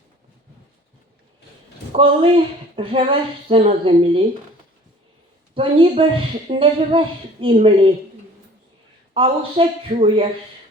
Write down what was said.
Коли живеш ти на землі, то ніби ж не живеш в імлі, а усе чуєш.